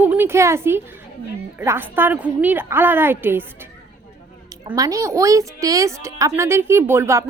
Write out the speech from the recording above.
ঘুগনি খেয়ে আসি। রাস্তার ঘুগনির আলাদাই টেস্ট, মানে ওই টেস্ট আপনাদের কি বলবো।